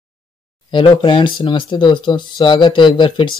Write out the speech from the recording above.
Hello friends, नमस्ते दोस्तों, स्वागत है एक बार फिर से।